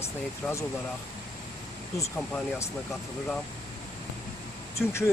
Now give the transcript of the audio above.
اعتراض اولاراق دوز کامپانیاسینا قاتیلیرام. چونکی